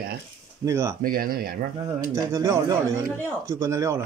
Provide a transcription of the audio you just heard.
那个没给那个盐味。这个料里就搁那料了。